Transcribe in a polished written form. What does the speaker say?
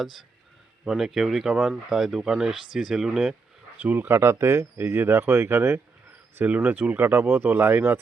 মানে খেউরি কামান, তাই দোকানে এসেছি সেলুনে চুল কাটাতে। এই যে দেখো এখানে সেলুনে চুল কাটাবো, তো লাইন আছে।